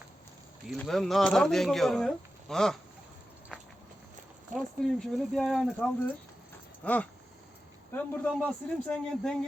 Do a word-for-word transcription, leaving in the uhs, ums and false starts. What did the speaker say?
Bilmem ne kadar Kaldır denge var. kollarını. Ha. Bastırayım şöyle, bir ayağını kaldır. Ha. Ben buradan bastırayım, sen gel denge.